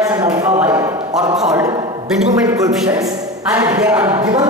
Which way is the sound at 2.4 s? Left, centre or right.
Centre.